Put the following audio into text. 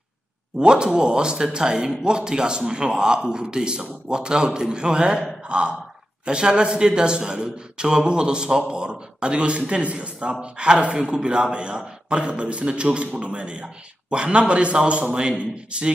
What was the time? Waqtigaas muxuu ahaa uu hurday isagu? Waqtigaa hurday muxuu hee haa? Insha Allah sideedaa su-aalood jawaabahooda soo qor, adigoo sentence kasta xaraf weyn ku bilaabaya, marka dambisna joogsi ku dhamaynaya. Wax numbers u samaynin sidii.